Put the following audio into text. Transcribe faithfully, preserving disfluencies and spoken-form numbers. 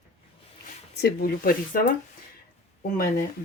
Цибулю порізала. У мене.